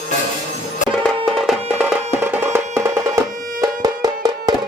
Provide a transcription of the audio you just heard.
(no speech)